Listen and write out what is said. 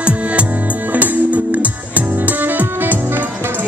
(no speech)